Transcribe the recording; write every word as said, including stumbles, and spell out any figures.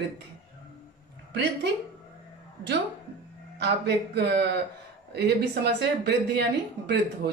वृद्धि, वृद्धि जो आप एक ये भी समझ, वृद्धि यानी वृद्ध हो।